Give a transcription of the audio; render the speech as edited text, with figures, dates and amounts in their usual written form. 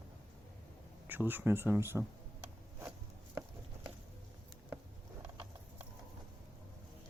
Çalışmıyor sanırsam.